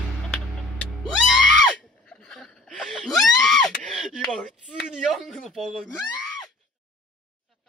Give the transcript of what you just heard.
今普通にヤングのパワーが。